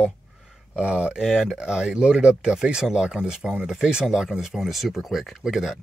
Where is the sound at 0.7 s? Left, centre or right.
Right.